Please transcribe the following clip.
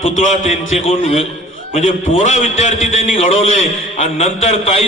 पुतळा त्यांचे कोण म्हणजे पोरा विद्यार्थी त्यांनी घडवले आणि नंतर ताई.